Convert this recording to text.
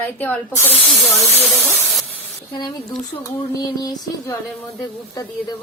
কড়াইতে অল্প করে একটু জল দিয়ে দেবো। এখানে আমি 200 গুড় নিয়ে নিয়েছি, জলের মধ্যে গুড়টা দিয়ে দেবো।